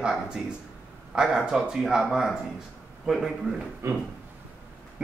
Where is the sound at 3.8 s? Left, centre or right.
Right.